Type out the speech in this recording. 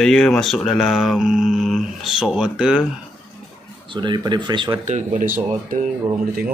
Saya masuk dalam salt water. So daripada fresh water kepada salt water, korang boleh tengok.